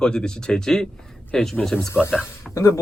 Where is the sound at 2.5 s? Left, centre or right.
Left.